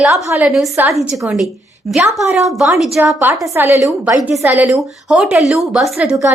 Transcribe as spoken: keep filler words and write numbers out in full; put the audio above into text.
లాభాలను సాధించుకోండి. వ్యాపార, వాణిజ్య, పాఠశాలలు, వైద్యశాలలు, హోటళ్లు, వస్త్ర దుకాణాలు.